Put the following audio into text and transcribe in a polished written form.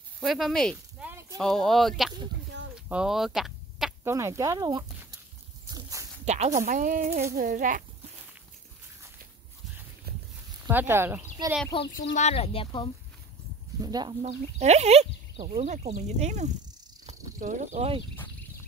Wait for me. Ồ ôi cắt. Ồ cắt cắt chỗ này chết luôn á. Chở không mấy rác. Quá trời luôn. Nó đẹp không? Sumba rồi đẹp không? Đó ông đâu. Ê, trời ơi mấy con mình nhìn yếm không. Trời đất ơi.